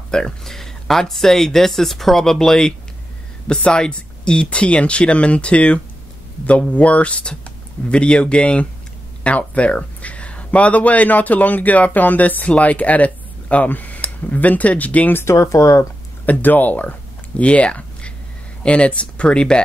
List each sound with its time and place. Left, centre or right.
0.1 s speech: centre; by 15.1 s left
16.3 s speech: left
17.4 s speech: left